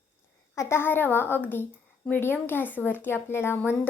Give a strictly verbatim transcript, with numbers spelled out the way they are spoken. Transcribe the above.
आता हा रवा अगदी मीडियम गॅसवरती आपल्याला मंद.